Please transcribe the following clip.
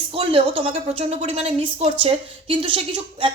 করলেও তোমাকে প্রচন্ড পরিমাণে মিস করছে, কিন্তু সে কিছু।